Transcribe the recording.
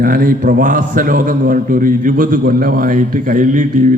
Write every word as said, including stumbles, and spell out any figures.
ഞാൻ ഈ പ്രവാസ ലോകം എന്ന് പറഞ്ഞിട്ട് ഒരു ഇരുപത് കൊല്ലമായിട്ട് കൈരളി ടി.